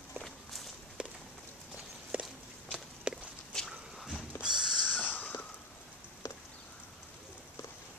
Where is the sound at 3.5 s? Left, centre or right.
Centre.